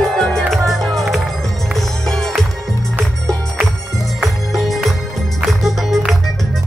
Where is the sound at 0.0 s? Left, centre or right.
Centre.